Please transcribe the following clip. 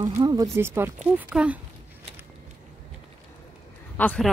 Ага, вот здесь парковка. Охрана.